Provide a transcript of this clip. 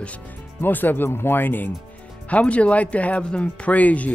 Most of them whining. How would you like to have them praise you?